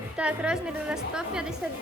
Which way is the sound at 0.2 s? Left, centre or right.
Centre.